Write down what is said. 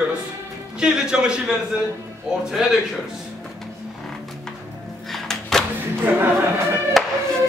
Kirli çamaşırlarınızı ortaya döküyoruz.